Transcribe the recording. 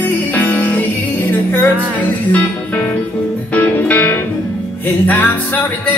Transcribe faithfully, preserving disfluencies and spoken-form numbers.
It hurts you. And I'm sorry that.